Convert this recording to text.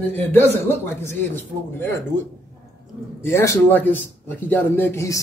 It doesn't look like his head is floating in the air, do it? It actually like it's like he got a neck and he's